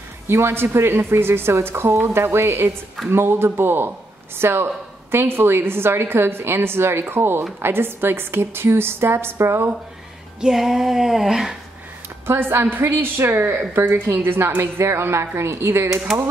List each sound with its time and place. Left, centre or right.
0.3 s a woman's voice: right
3.1 s a woman's voice: right
10.4 s female singing: centre
12.3 s a woman's voice: right